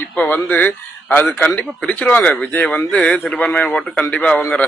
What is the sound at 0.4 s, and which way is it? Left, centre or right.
Speech, left.